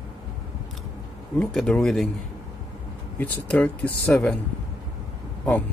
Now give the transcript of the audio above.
Look at the reading. It's 37 ohm.